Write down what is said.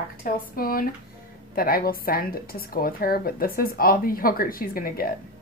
Cocktail spoon that I will send to school with her, but this is all the yogurt she's gonna get.